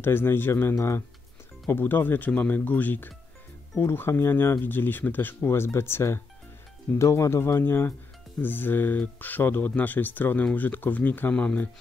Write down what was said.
Tutaj znajdziemy na obudowie, czy mamy guzik uruchamiania. Widzieliśmy też USB-C do ładowania. Z przodu od naszej strony użytkownika mamy